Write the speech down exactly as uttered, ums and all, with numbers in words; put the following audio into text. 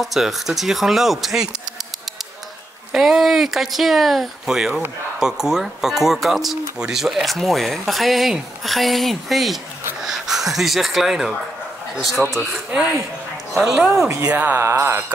Schattig dat hij hier gewoon loopt. Hey. Hey, katje. Hoi joh. Parcours. Parcourskat. Oh, die is wel echt mooi, hè? Waar ga je heen? Waar ga je heen? Hey. Die is echt klein ook. Zo schattig. Hey. Hallo. Ja.